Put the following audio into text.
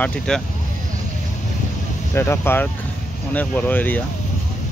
এটা একটা পার্ক, অনেক বড় এরিয়া।